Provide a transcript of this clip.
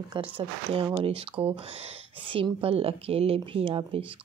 कर सकते हैं और इसको सिंपल अकेले भी आप इसको।